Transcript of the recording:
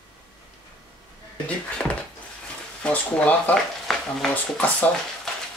Kadib waa isku walaaqa ama waa isku qasaa.